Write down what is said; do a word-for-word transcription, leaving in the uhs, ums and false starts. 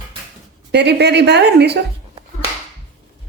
પેરી પેરી ભાવે ને મીસુ?